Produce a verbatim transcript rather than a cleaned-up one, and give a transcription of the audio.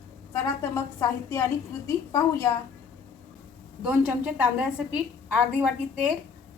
चला तर मग साहित्य आणि कृती पाहूया. दोन चमचे तांदळाचे पीठ, अर्धी वाटी तेल.